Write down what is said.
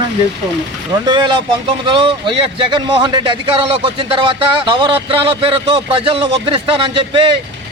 చేస్తున్నాం. 2019లో వైఎస్ జగన్మోహన్ రెడ్డి అధికారంలోకి వచ్చిన తర్వాత నవరత్నాల పేరుతో ప్రజలను ఉద్ధరిస్తానని చెప్పి